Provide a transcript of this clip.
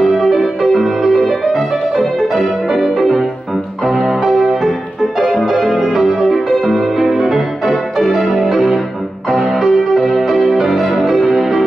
(no speech)